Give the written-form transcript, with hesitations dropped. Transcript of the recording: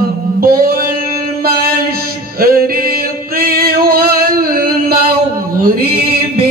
المشرق والمغرب.